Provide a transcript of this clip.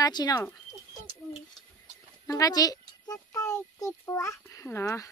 Chị nào? Nâng cái chị. Nó.